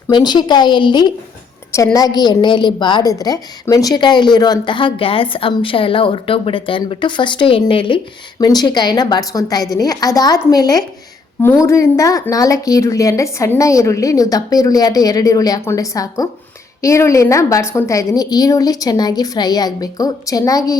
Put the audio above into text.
ಮೆಣಸಿನ್ಕಾಯಲ್ಲಿ ಚೆನ್ನಾಗಿ ಎಣ್ಣೆಯಲ್ಲಿ ಬಾಡಿದ್ರೆ ಮೆಣಸಿನ್ಕಾಯಲ್ಲಿರುವಂತಹ ಗ್ಯಾಸ್ ಅಂಶ ಎಲ್ಲ ಹೊರಟೋಗ್ಬಿಡುತ್ತೆ ಅಂದ್ಬಿಟ್ಟು ಫಸ್ಟು ಎಣ್ಣೆಯಲ್ಲಿ ಮೆಣಸಿನ್ಕಾಯಿನ ಬಾಡಿಸ್ಕೊತಾ ಇದ್ದೀನಿ. ಅದಾದಮೇಲೆ 3ರಿಂದ 4 ಈರುಳ್ಳಿ, ಅಂದರೆ ಸಣ್ಣ ಈರುಳ್ಳಿ, ನೀವು ದಪ್ಪ ಈರುಳ್ಳಿ ಆದರೆ 2 ಈರುಳ್ಳಿ ಹಾಕ್ಕೊಂಡ್ರೆ ಸಾಕು. ಈರುಳ್ಳಿನ ಬಾಡಿಸ್ಕೊತಾ ಇದ್ದೀನಿ. ಈರುಳ್ಳಿ ಚೆನ್ನಾಗಿ ಫ್ರೈ ಆಗಬೇಕು. ಚೆನ್ನಾಗಿ.